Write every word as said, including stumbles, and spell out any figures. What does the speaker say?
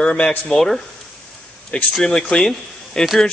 Duramax motor, extremely clean. And if you're